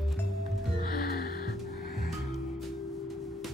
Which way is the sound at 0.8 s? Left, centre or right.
Left.